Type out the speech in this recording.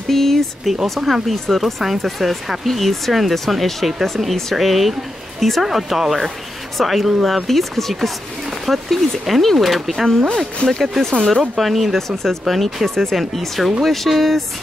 These, they also have these little signs that says Happy Easter, and this one is shaped as an Easter egg. These are $1. So I love these because you could put these anywhere. And look at this one, little bunny. And this one says bunny kisses and Easter wishes.